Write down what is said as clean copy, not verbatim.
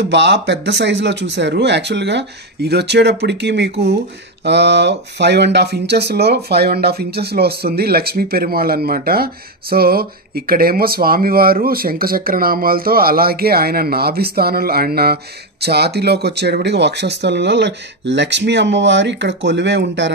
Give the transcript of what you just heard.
బాగా పెద్ద సైజులో చూశారు. యాక్చువల్గా ఇది వచ్చేటప్పటికి మీకు 5.5 ఇంచెస్లో 5.5 ఇంచెస్లో వస్తుంది లక్ష్మీ పెరుమాళ్ అనమాట. సో ఇక్కడేమో స్వామివారు శంఖచక్రనామాలతో, అలాగే ఆయన నాభిస్థానంలో ఆయన ఛాతీలోకి వచ్చేటప్పటికి వక్షస్థలంలో లక్ష్మీ అమ్మవారు ఇక్కడ కొలువే ఉంటారు.